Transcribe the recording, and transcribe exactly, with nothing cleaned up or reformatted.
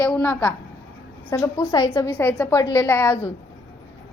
देऊ नका. सगळं पुसायचं बिसायचं पडलेलं आहे अजून.